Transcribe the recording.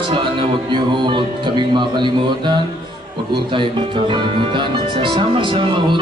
Sana huwag niyo ho kaming makalimutan. Huwag ho tayo magkakalimutan. Magsasama-sama ho.